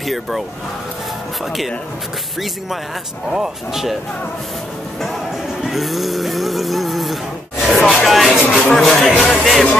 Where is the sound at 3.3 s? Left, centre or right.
Centre.